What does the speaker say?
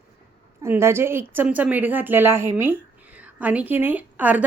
अंदाजे 1 चमचा मीठ घातलेला आहे मी आणि की नाही अर्धा.